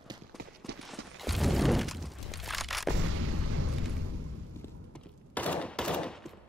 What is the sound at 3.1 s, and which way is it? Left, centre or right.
Artillery fire, right.